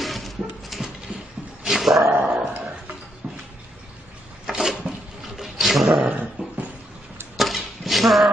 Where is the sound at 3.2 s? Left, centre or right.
Centre.